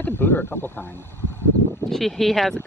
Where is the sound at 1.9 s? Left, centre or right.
Centre.